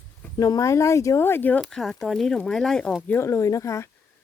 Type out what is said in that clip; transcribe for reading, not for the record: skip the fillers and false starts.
หน่อไม้ไร่เยอะเยอะค่ะ ตอนนี้หน่อไม้ไร่ออกเยอะเลยนะคะ